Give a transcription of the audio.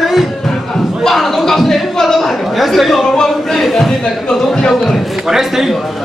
Waxaan daba kacsanaya in baa laba hayo. Hore waa u leeyahay, laakiin baa doonta yaa u garanay. War heesta.